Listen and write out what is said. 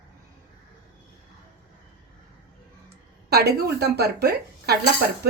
கடுகு, உளுத்தம் பருப்பு, கடலைப்பருப்பு.